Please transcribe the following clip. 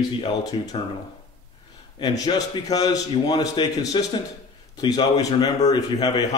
The L2 terminal. And just because you want to stay consistent, please always remember if you have a